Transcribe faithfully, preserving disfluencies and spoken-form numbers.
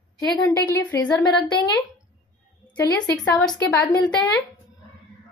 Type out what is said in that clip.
छः घंटे के लिए फ्रीज़र में रख देंगे। चलिए सिक्स आवर्स के बाद मिलते हैं।